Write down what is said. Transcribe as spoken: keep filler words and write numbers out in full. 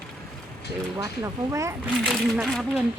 เจอวัดเราก็แวะทำบุญนะคะเพื่อน